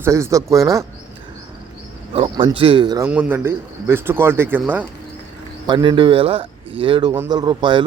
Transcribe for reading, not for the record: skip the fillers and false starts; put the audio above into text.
Size తక్కువైనా మంచి రంగు ఉందండి. బెస్ట్ క్వాలిటీ కింద 12,700 రూపాయలు.